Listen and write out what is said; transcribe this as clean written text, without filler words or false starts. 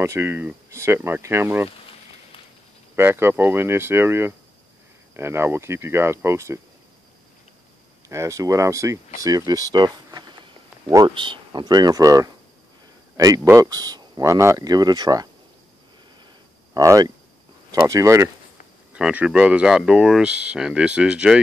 To set my camera back up over in this area, and I will keep you guys posted as to what I see. See if this stuff works. I'm figuring for $8, why not give it a try? All right, talk to you later. Country Brothers Outdoors, and this is Jay.